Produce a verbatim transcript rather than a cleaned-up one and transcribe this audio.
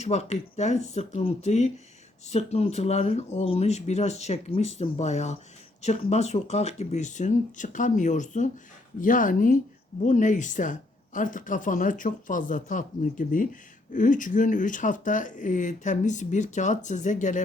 Vakitten sıkıntı, sıkıntıların olmuş, biraz çekmişsin bayağı. Çıkmaz sokak gibisin, çıkamıyorsun. Yani bu neyse artık kafana çok fazla takma gibi. Üç gün, üç hafta e, temiz bir kağıt size gelebilir.